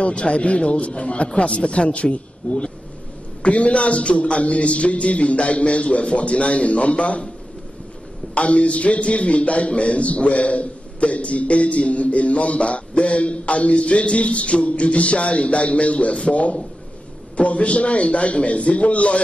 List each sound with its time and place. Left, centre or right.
0.0 s a man's voice: left
8.4 s a man's voice: left